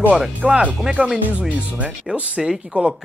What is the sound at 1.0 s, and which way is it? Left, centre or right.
Speech, right.